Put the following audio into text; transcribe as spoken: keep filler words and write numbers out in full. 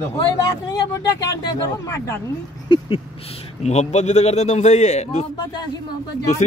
कोई बात नहीं है बुड्ढा, क्या दे करो मार डालूंगी। मोहब्बत भी तो करते हैं तुमसे ये। मोहब्बत ऐसी मोहब्बत। दूसरी।